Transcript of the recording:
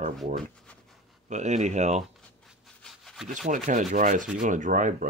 Cardboard. But anyhow, you just want it kind of dry, so you're going to dry brush.